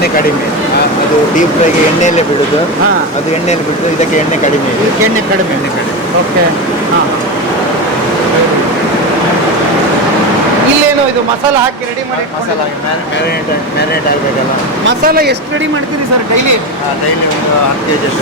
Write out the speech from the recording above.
ಕಡಿಮೆ. ಅದು ಡೀಪ್ ಫ್ರೈಗೆ ಎಣ್ಣೆಯಲ್ಲೇ ಬಿಡುದು. ಅದು ಎಣ್ಣೆಯಲ್ಲಿ ಬಿಡುದು, ಇದಕ್ಕೆ ಎಣ್ಣೆ ಕಡಿಮೆ ಇದೆ. ಇದಕ್ಕೆ ಎಣ್ಣೆ ಕಡಿಮೆ. ಎಣ್ಣೆ ಕಡಿಮೆ. ಓಕೆ, ಹಾಂ. ಇಲ್ಲೇನು ಇದು ಮಸಾಲ ಹಾಕಿ ರೆಡಿ ಮಾಡಿ? ಮಸಾಲ ಮ್ಯಾರಿನೇಟ್ ಆಗಬೇಕಲ್ಲ. ಮಸಾಲ ಎಷ್ಟು ರೆಡಿ ಮಾಡ್ತೀರಿ sir daily? Daily ಒಂದು 10 ಕೆಜಿ.